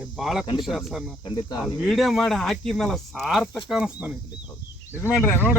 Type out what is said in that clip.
ಭಾಳ ಖುಷಿ ಆತ್ ಸರ್. ಖಂಡಿತ. ವಿಡಿಯೋ ಮಾಡಿ ಹಾಕಿದ್ನಲ್ಲ, ಸಾರ್ಥಕ ಅನಿಸ್ತು ನನಗೆ. ಖಂಡಿತ ಹೌದು. ಯಜಮಾನ್ರೆ, ನೋಡ್ರಿ.